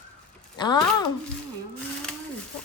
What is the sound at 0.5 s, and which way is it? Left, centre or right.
Speech, centre.